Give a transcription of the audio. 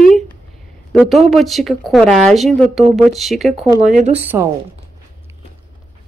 Doutor Botica Coragem, Doutor Botica Colônia do Sol.